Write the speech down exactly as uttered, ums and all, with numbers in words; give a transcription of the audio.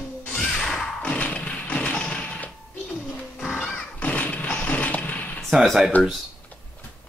Some of Cypers.